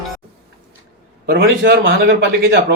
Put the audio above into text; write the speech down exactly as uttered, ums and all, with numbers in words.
परभणी शहर महानगरपालिकेच्या.